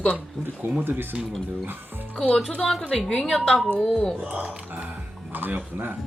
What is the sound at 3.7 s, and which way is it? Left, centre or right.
Speech, centre.